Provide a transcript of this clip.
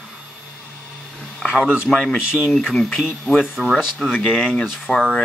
How does my machine compete with the rest of the gang as far